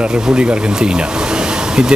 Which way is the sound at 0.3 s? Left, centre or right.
Centre.